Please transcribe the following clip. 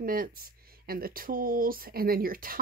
And the tools, and then your